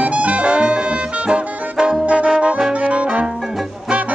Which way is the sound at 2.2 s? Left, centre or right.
Right.